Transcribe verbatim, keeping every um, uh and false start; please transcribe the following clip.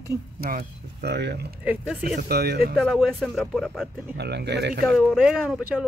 Aquí. No, esta todavía no. Este sí, esta, todavía no. Esta la voy a sembrar por aparte, mira. Matica de orégano, para echarlo.